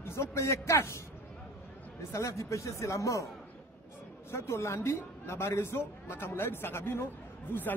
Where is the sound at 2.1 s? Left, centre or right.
Left.